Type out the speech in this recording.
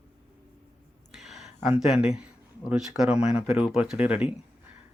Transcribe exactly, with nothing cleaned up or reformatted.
అంతే అండి, రుచికరమైన పెరుగు పచ్చడి రెడీ.